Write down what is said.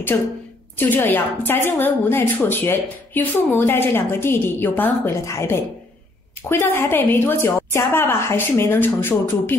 症。就这样，贾静雯无奈辍学，与父母带着两个弟弟又搬回了台北。回到台北没多久，贾爸爸还是没能承受住病。